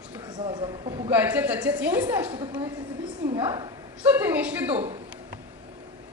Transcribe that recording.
Что ты залазила? Попугай, отец, отец. Я не знаю, что такое отец. Объясни мне, а? Что ты имеешь в виду?